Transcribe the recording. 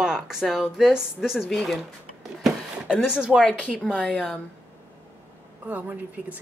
Box. So this is vegan. And this is where I keep my, oh, I wonder if you can see.